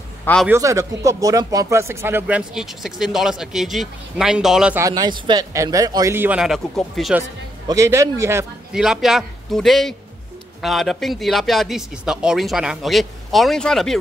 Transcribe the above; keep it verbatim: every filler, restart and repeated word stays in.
Uh, we also have the Kukup golden pomfret, six hundred grams each, sixteen dollars a kilogram, nine dollars. Uh, nice fat and very oily one, uh, the Kukup fishes. Okay, then we have tilapia. Today, uh, the pink tilapia, this is the orange one. Uh, okay, orange one a bit.